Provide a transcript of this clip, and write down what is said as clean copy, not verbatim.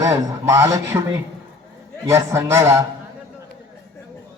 महालक्ष्मी या संघाला.